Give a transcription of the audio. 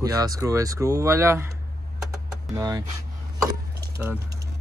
Jāskrūvē skrūve vaļā. Nē. Tad.